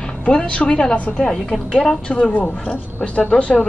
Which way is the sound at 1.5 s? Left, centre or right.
Centre.